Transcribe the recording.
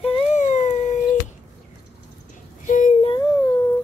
Hi! Hello!